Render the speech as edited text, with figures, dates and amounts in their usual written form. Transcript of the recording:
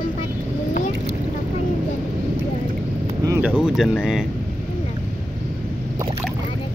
Tempat ini kapan jadi hujan? Nggak hujan nih. Enggak. Ada.